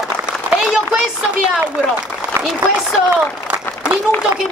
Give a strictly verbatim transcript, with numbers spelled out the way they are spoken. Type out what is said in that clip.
E io questo vi auguro in questo minuto che